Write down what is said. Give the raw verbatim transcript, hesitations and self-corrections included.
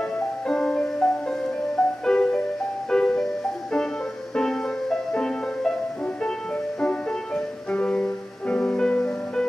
(no speech)